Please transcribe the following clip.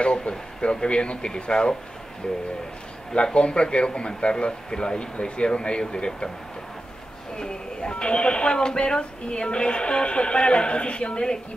Pues creo que bien utilizado. De la compra, quiero comentarlas que la hicieron ellos directamente. Aquí al cuerpo de bomberos, y el resto fue para la adquisición del equipo.